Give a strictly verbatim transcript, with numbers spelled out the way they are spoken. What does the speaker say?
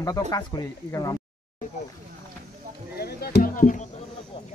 আমরা তো কাজ করি এই কারণে।